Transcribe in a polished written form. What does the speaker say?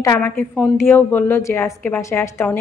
আমাকে ফোন দিয়েও বলল যে আজকে বাসায় আসতে অনেক।